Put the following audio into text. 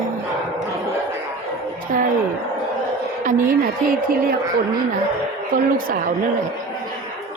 ใช่ อันนี้นะที่เรียกคนนี่นะก็ลูกสาวนั่นแหละ